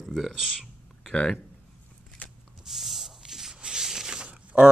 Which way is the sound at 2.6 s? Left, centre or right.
Centre.